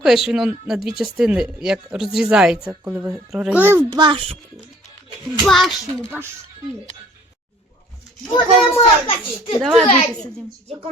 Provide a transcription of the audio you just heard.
Він он на дві частини як розрізається, коли ви програєте. Коли в башку. Башню, башку. Будемо. Давай битися, Дім.